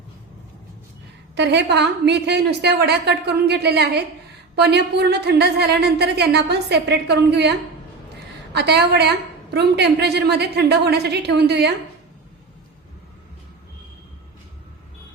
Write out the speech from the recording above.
तर हे पहा, मी इथे नुसत्या वड्या कट करून घेतलेल्या आहेत, पण या पूर्ण थंड झाल्यानंतरच यांना आपण सेपरेट करून घेऊया. आता या वड्या रूम टेम्परेचरमध्ये थंड होण्यासाठी ठेवून देऊया.